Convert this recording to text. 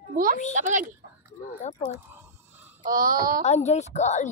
Buah? Dapat lagi? Dapat. Oh. Anjay sekali.